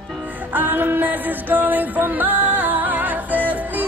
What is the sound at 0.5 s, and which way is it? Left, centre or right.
Music, right.